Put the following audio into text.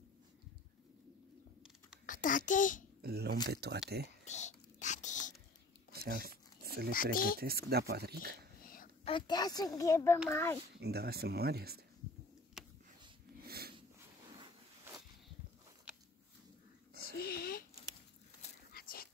Tati? Le luăm pe toate. Tati. Și să le pregătesc. Da, Patrick? Astea sunt ghebe mari. Da, sunt mari astea. Ce?